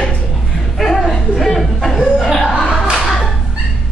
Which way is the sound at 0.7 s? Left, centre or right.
Centre.